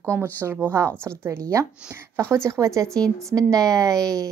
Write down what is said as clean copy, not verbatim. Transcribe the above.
وتجربوها وتردوا عليا. فخوتي خواتاتي نتمنى.